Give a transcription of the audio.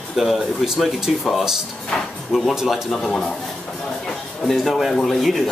If we smoke it too fast, we'll want to light another one up. And there's no way I'm going to let you do that.